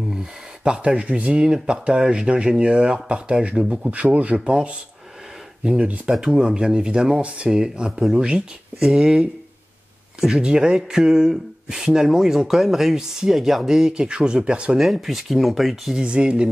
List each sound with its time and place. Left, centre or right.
0.1 s speech: centre
14.8 s speech: centre
16.0 s speech: centre